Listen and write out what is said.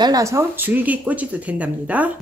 잘라서 줄기 꽂이도 된답니다.